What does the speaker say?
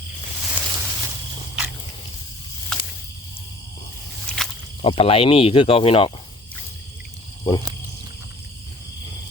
เอาปลาไหลมีอีกคือเก่าพี่น้อง คุณ